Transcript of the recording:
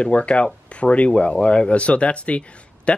Work out pretty well. All right, so that's the